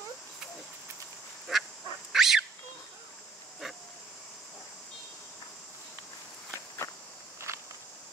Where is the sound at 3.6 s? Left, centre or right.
Centre.